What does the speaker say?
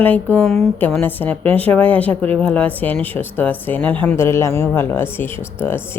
আলাইকুম, কেমন আছেন আপনারা সবাই? আশা করি ভালো আছেন, সুস্থ আছেন। আলহামদুলিল্লাহ আমিও ভালো আছি, সুস্থ আছি।